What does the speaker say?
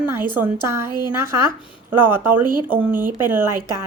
ไหนสนใจนะคะ หล่อเตารีดองค์นี้เป็นรายการ